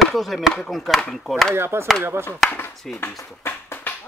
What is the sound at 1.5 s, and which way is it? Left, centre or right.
Speech, right.